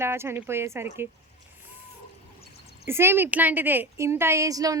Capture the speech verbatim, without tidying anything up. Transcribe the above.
చనిపోయేసరికి. Same ఇట్లాంటిదే ఇంత ఏజ్లో.